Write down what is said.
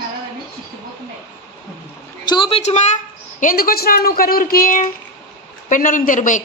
చూపించుమా, ఎందుకు వచ్చినావు నువ్వు కరూరుకి? పెన్నోళ్ళని తెరిపోయి.